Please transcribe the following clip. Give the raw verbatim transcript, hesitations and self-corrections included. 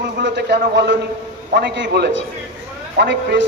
স্কুলগুলোতে কেন বলনি? অনেকেই বলেছে, অনেক প্রেস।